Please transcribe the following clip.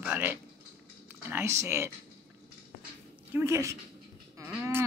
About it, and I say it. Give me a kiss.